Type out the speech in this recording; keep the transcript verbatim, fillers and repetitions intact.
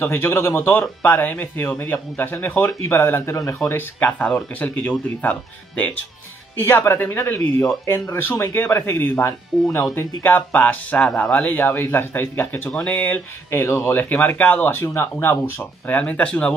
Entonces yo creo que motor para M C o media punta es el mejor y para delantero el mejor es cazador, que es el que yo he utilizado, de hecho. Y ya para terminar el vídeo, en resumen, ¿qué me parece Griezmann? Una auténtica pasada, ¿vale? Ya veis las estadísticas que he hecho con él, eh, los goles que he marcado, ha sido una, un abuso, realmente ha sido un abuso.